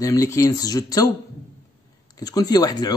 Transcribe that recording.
ملي كينسجوا الثوب كتكون فيه واحد.